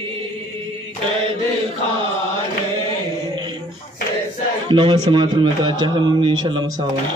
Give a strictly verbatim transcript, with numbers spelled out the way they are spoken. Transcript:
कैद खाने से। नौवा समात में इंशाअल्लाह मुसावा।